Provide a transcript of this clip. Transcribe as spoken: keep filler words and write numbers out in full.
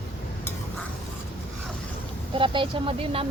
तर आता याच्यामध्ये ना.